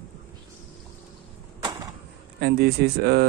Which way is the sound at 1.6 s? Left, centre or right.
Centre.